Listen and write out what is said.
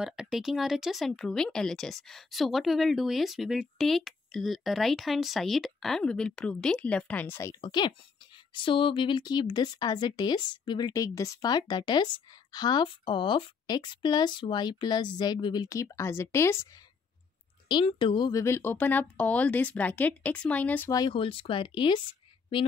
Taking RHS and proving LHS. So what we will do is we will take right hand side and we will prove the left hand side. Okay, so we will keep this as it is. We will take this part, that is half of x plus y plus z, we will keep as it is, into, we will open up all this bracket, x minus y whole square is, we